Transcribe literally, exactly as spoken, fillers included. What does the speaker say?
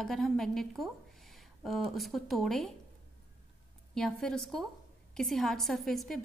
अगर हम मैग्नेट को उसको तोड़े या फिर उसको किसी हार्ड सरफेस पे।